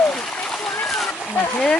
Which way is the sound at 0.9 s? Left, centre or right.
Centre.